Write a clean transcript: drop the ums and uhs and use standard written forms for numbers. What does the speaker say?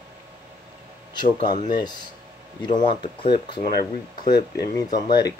Choke on this. You don't want the clip, because when I reclip, it means I'm let it